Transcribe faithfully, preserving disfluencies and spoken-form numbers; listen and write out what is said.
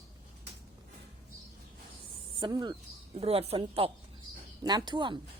สำรวจฝนตก น้ำท่วม